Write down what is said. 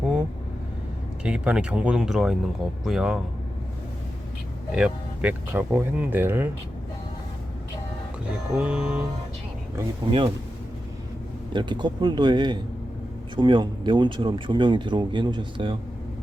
계기판에 경고등 들어와 있는 거 없고요. 에어백하고 핸들, 그리고 여기 보면 이렇게 컵홀더에 조명, 네온처럼 조명이 들어오게 해놓으셨어요.